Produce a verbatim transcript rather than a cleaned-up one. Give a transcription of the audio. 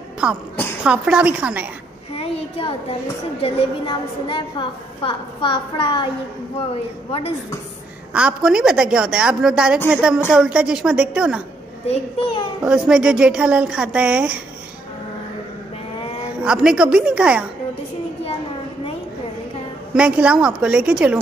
फा, फाफड़ा भी खाना है। है ये क्या होता है? मैं सिर्फ जलेबी नाम सुना है, फा, फा, फाफड़ा ये what is this? आपको नहीं पता क्या होता है? आप लोग तारक मेहता का उल्टा चश्मा देखते हो ना? देखते हैं। उसमें जो जेठालाल खाता है, आपने कभी नहीं खाया? नोटिस ही नहीं किया ना। नहीं, नहीं खाया। मैं खिलाऊं आपको, लेके चलूं?